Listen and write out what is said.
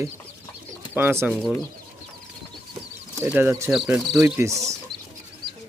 5 আঙ্গুল। এটা যাচ্ছে আপনার 2 পিস।